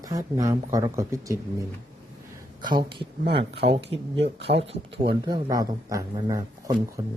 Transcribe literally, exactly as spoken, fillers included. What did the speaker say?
ธาตุน้ำกรกฎพิจิกมีน เขาคิดมากเขาคิดเยอะเขาทบทวนเรื่องราวต่างๆนานาคนคน